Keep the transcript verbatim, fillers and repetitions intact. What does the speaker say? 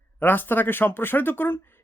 রাস্তাটাকে সম্প্রসারিত করুন।